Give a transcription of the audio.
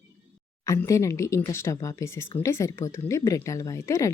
అంతేనండి. ఇంకా స్టవ్ ఆపేసేసుకుంటే సరిపోతుంది. బ్రెడ్ హల్వా అయితే రెడీ.